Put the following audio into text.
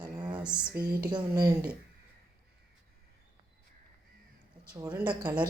చాలా స్వీట్గా ఉన్నాయండి. చూడండి ఆ కలర్.